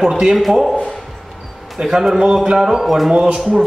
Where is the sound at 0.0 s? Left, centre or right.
Centre.